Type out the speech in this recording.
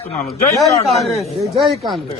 Jai Congress. Jai Congress.